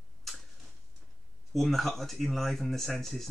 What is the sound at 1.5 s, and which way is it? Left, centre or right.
Speech, centre.